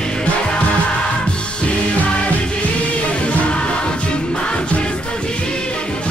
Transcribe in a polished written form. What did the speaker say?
Gira e rigira, ma questo giro.